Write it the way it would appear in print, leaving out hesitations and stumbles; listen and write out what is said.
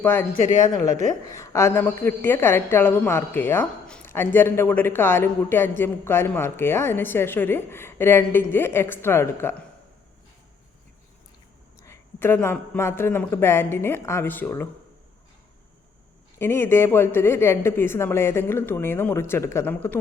ഇപ്പോൾ 5.5 എന്നുള്ളത് അത് നമുക്ക് കിട്ടിയ കറക്റ്റ് അളവ് മാർക്ക് ചെയ്യാം. 5.5-ന്റെ കൂടെ ഒരു കാലും കൂട്ടി 5.75 മാർക്ക് ചെയ്യുക. അതിന് ശേഷം ഒരു 2 ഇഞ്ച് എക്സ്ട്രാ എടുക്കുക. ഇത്ര മാത്രമേ നമുക്ക് ബാൻഡിന് ആവശ്യമുള്ളൂ. ഇനി ഇതേപോലത്തെ ഒരു 2 പീസ് നമ്മൾ ഏതെങ്കിലും തുണിയിൽ നിന്ന് മുറിച്ചെടുക്കുക. നമുക്ക്.